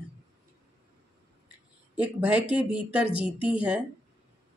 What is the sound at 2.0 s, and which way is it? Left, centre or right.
A woman's voice, centre.